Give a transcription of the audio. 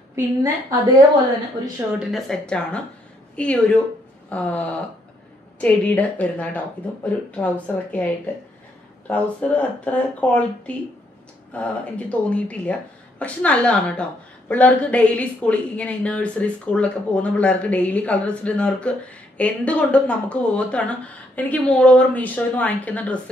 പിന്നെ അതേപോലെ തന്നെ ഒരു ഷർട്ടിന്റെ സെറ്റാണ് ഈ ഒരു ടെഡിയുടെ വരുന്ന കേട്ടോ. ഇതും ഒരു ട്രൗസറൊക്കെ ആയിട്ട്, ട്രൗസർ അത്ര ക്വാളിറ്റി എനിക്ക് തോന്നിയിട്ടില്ല, പക്ഷെ നല്ലതാണ് കേട്ടോ. പിള്ളേർക്ക് ഡെയിലി സ്കൂളിൽ ഇങ്ങനെ നഴ്സറി സ്കൂളിലൊക്കെ പോകുന്ന പിള്ളേർക്ക് daily colour dress ഇടുന്നവർക്ക് എന്തുകൊണ്ടും നമുക്ക് വേർത്താണ്. എനിക്ക് മോർ ഓവർ മീഷോയിൽ നിന്ന് വാങ്ങിക്കുന്ന ഡ്രസ്സ്.